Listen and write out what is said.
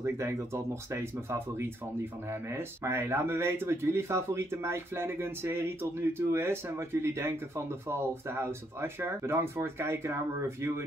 Ik denk dat dat nog steeds mijn favoriet van die van hem is. Maar hey, laat me weten wat jullie favoriete Mike Flanagan serie tot nu toe is. En wat jullie denken van The Fall of the House of Usher. Bedankt voor het kijken naar mijn review in